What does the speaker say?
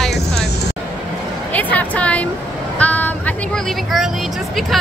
Entire time. It's halftime. I think we're leaving early just because.